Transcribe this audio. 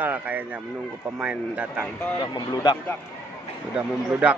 Kayaknya menunggu pemain datang. Sudah membludak. Sudah membludak.